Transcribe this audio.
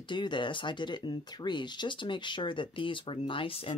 Do this, I did it in threes just to make sure that these were nice and